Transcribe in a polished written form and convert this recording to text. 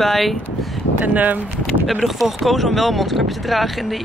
Bij. En we hebben ervoor gekozen om wel een mondkapje te dragen in de